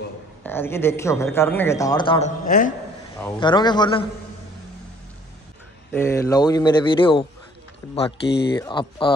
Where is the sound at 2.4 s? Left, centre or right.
Left.